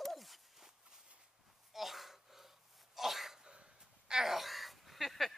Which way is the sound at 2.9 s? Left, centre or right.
Centre.